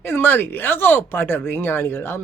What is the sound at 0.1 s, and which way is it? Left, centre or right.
A man's voice, left.